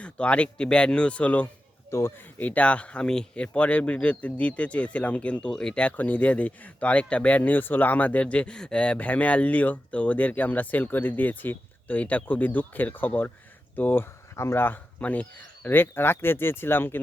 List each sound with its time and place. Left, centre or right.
0.0 s speech: centre
1.9 s speech: left
2.4 s speech: left
14.3 s speech: left
15.0 s speech: left